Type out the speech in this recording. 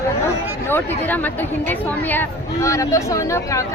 ನೋಡ್ತಿದ್ದೀರಾ ಮತ್ತು ಹಿಂದೆ ಸ್ವಾಮಿಯ ರಥೋತ್ಸವವನ್ನು.